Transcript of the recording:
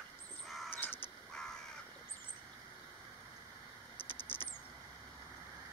(no speech)